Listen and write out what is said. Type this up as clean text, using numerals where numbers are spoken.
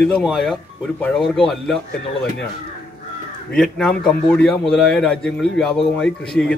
പരിചിതമായ ഒരു പഴവർഗ്ഗമല്ല എന്നുള്ളത് തന്നെയാണ്. വിയറ്റ്നാം, കംബോഡിയ മുതലായ രാജ്യങ്ങളിൽ വ്യാപകമായി കൃഷി ചെയ്യുന്ന.